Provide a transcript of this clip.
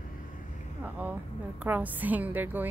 Uh-oh, they're crossing. They're going.